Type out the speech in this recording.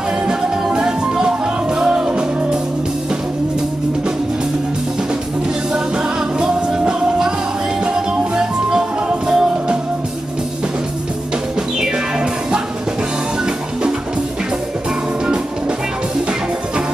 Ain't never gonna let you go, no, no. Can't stop now, don't you know I ain't never gonna let you go, no, no.